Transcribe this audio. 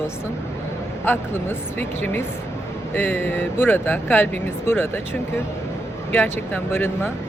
Olsun. Aklımız, fikrimiz burada, kalbimiz burada. Çünkü gerçekten barınma.